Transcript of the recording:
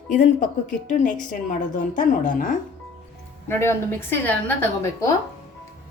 ಇದನ್ನು ಪಕ್ಕಕ್ಕಿಟ್ಟು ನೆಕ್ಸ್ಟ್ ಏನು ಮಾಡೋದು ಅಂತ ನೋಡೋಣ. ನೋಡಿ, ಒಂದು ಮಿಕ್ಸಿ ಜಾರನ್ನು ತಗೋಬೇಕು.